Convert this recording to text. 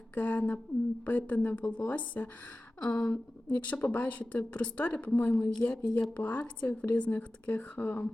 Напитане волосся. Якщо побачите в просторі, по-моєму, в Єві є по акціях в різних таких.